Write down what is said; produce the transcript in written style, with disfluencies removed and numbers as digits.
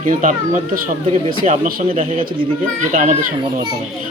কিন্তু তার মধ্যে সব থেকে বেশি আপনার সঙ্গে দেখা গেছে দিদিকে, যেটা আমাদের সংবাদ মাধ্যমে।